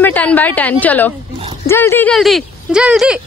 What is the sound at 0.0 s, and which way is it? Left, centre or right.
A woman's voice, centre.